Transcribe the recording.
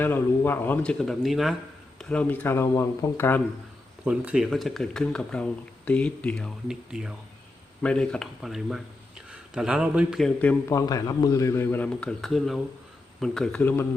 เรารู้ว่าอ๋อมันจะเกิดแบบนี้นะ ถ้าเรามีการระวังป้องกัน ผลเสียก็จะเกิดขึ้นกับเราตีดเดียว นิดเดียว ไม่ได้กระทบอะไรมาก แต่ถ้าเราไม่เพียงเตรียมวางแผนรับมือเลยเวลามันเกิดขึ้นแล้ว มันเกิดขึ้นแล้วมัน